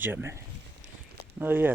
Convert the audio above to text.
Idziemy. No jest.